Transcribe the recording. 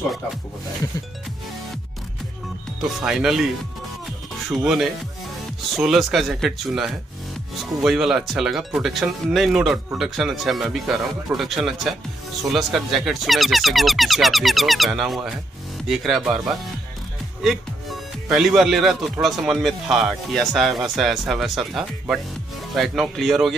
वक्त आपको बताएगा। तो फाइनली शुभो ने सोलस का जैकेट चुना है, उसको वही वाला अच्छा लगा। प्रोटेक्शन नहीं, no doubt protection अच्छा है, मैं भी कह रहा हूँ कि प्रोटेक्शन अच्छा है। सोलस का जैकेट चुना है, जैसे कि वो पीछे आप देख रहे हो पहना हुआ है, देख रहा है बार बार। एक पहली बार ले रहा है तो थोड़ा सा मन में था कि ऐसा है वैसा ऐसा वैसा था, but right now clear हो गया।